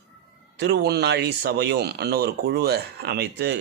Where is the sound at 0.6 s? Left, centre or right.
Right.